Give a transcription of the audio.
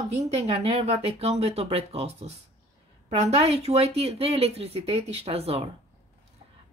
Vinte nga nervat e këmbëve të bretkosës. Prandaj e quajti dhe elektriciteti shtazor.